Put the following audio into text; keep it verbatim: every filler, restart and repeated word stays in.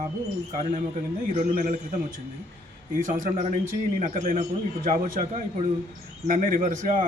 Job కారుణ్య నియామకం కింద ఈ రెండు నెలల క్రితం వచ్చింది. ఈ సంవత్సరంన్నర నుంచి నేను అక్కర్లేనప్పుడు, ఇప్పుడు జాబ్ వచ్చాక ఇప్పుడు నన్నే రివర్స్గా.